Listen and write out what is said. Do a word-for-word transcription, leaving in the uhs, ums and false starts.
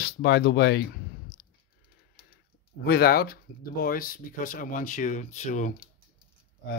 By the way, without the boys, because I want you to uh,